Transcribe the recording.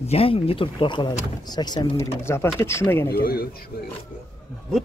Yangi turibdi orqalari. 80 ming yurgan. Запаска tushmagan ekan. Yo'q, tushmagan. Bu.